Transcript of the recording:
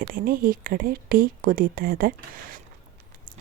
ಇದ್ದೀನಿ. ಈ ಕಡೆ ಟೀ ಕುದೀತಾ ಇದೆ.